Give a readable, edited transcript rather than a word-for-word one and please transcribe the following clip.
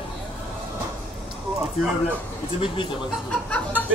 If you have, like, it's a bit bitter, but it's good.